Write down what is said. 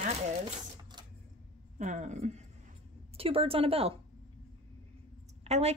That is Two Birds on a Bell. I like